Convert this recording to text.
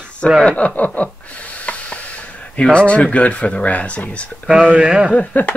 Right. He was too good for the Razzies. Oh, yeah.